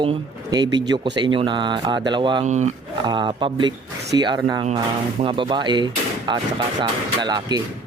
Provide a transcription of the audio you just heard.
I-video ko sa inyo na dalawang public CR ng mga babae at saka sa lalaki.